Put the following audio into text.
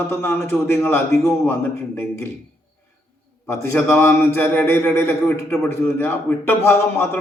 നിന്നാണ് ചോദ്യങ്ങൾ അധികവും വന്നിട്ടുണ്ടെങ്കിൽ 10% എന്ന് വെച്ചാൽ ഇടയിലിടയിലൊക്കെ വിട്ടിട്ട് പഠിച്ചു വെച്ചാൽ ആ വിട്ട ഭാഗം മാത്രം.